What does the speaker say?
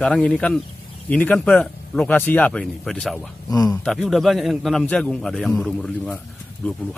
Sekarang ini kan lokasi apa ini, padi sawah. Tapi udah banyak yang tanam jagung, ada yang berumur 20.